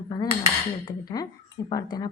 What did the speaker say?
இப்போ வந்து நான் நசுக்கி எடுத்துக்கிட்டேன். இப்போ அடுத்து என்ன